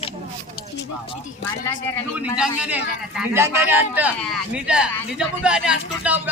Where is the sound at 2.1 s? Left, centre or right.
Centre.